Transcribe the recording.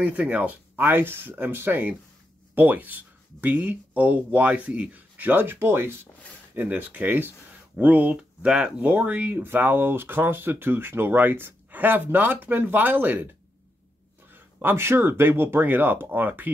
Anything else. I am saying Boyce, Boyce. Judge Boyce, in this case, ruled that Lori Vallow's constitutional rights have not been violated. I'm sure they will bring it up on appeal.